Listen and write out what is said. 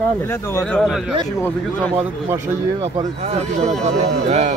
Elə də olacaq. Kim olsun ki, cəmaatı maşın yeyir, aparır.